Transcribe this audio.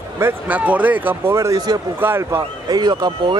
¿Ves? Me acordé de Campo Verde, yo soy de Pucallpa, he ido a Campo